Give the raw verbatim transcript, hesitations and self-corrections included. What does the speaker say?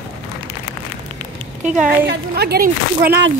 Hey guys. Guys, we're not getting, we're not.